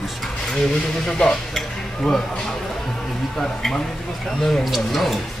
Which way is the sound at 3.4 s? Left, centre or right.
Centre.